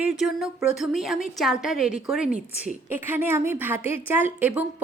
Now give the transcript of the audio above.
এর জন্য প্রথমেই আমি চালটা রেডি করে নিচ্ছি। এখানে আমি ভাতের চাল এবং